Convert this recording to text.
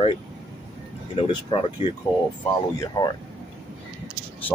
Right? You know, this product here called Follow Your Heart. So